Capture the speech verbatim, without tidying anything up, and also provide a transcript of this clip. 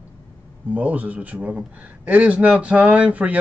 Moses, which you're welcome. It is now time for yet.